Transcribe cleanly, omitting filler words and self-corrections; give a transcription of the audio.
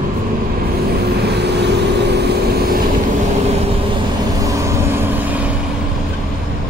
(no speech)